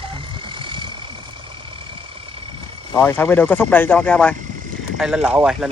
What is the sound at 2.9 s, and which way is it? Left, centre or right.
Speech, centre.